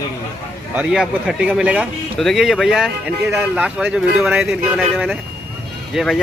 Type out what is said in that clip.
और ये आपको 30 का मिलेगा। तो देखिए ये भैया है, इनके लास्ट वाले जो वीडियो बनाई थी इनकी बनाई थी मैंने, ये भैया।